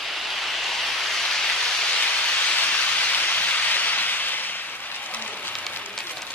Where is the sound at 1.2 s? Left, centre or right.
Centre.